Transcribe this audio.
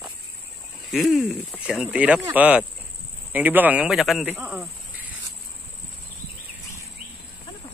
Si Aunty dapat. Yang di belakang yang banyak kan, Aunty?